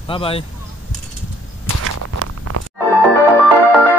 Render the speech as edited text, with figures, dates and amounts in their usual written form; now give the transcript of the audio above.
Bye-bye.